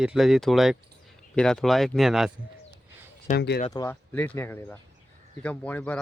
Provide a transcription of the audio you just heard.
એટલેથી થોડા એક પેલા થોડા એક નેના છે, સેમ કે થોડા લેટ નીકળેલા. એ કામ પાણી.